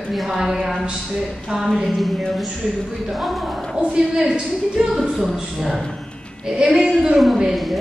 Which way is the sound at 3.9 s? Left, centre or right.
Centre.